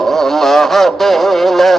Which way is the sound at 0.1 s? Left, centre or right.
Centre.